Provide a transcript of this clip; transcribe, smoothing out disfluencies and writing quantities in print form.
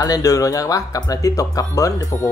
Lên đường rồi nha các bác, cặp này tiếp tục cập bến để phục vụ.